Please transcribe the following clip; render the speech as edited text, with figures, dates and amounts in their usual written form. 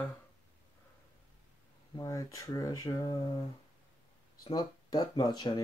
My treasure. It's not that much anymore.